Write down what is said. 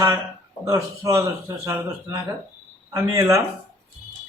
10, 10:15, 10:30 নাগাদ আমি এলাম।